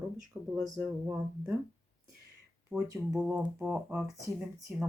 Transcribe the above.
Коробочка була The One, да? Потім було по акційним цінам.